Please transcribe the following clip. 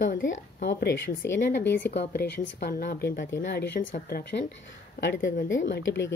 இப்போ வந்து ஆப்ரேஷன்ஸ் என்னென்ன பேசிக் ஆப்ரேஷன்ஸ் பண்ணலாம் அப்படின்னு பார்த்தீங்கன்னா அடிஷன், சப்ட்ராக்ஷன், அடுத்தது வந்து மல்டிப்ளிகேஷன்.